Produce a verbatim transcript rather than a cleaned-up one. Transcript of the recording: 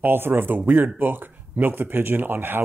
Author of the weird book, Milk the Pigeon on How